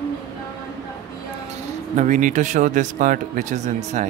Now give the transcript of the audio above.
Now we need to show this part which is inside.